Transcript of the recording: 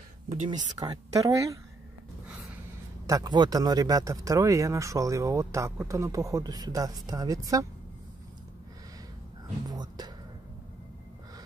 Будем искать второе. Так, вот оно, ребята, второе. Я нашел его. Вот так вот оно, походу, сюда ставится. Вот.